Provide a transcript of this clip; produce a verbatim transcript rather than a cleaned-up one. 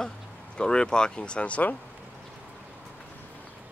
Got rear parking sensor.